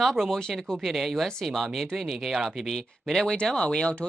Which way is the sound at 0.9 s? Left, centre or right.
Centre.